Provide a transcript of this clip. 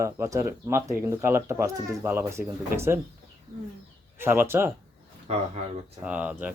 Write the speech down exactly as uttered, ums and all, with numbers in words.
বাচ্চার মার থেকে কিন্তু কালারটা পার্সেন্টেজ ভালো পাইছে কিন্তু, দেখছেন? সার বাচ্চা। হ্যাঁ হ্যাঁ বাচ্চা। হ্যাঁ, যাক।